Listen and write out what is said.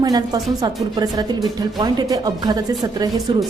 महिन्यांपासून सातपूर परिसरातील विठ्ठल पॉईंट येथे अपघाताचे सत्र हे सुरूच.